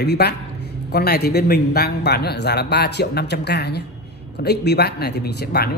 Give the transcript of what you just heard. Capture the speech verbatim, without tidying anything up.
Bi bát. Con này thì bên mình đang bán giá là ba triệu năm trăm k nhé. Con X bi bát này thì mình sẽ bán.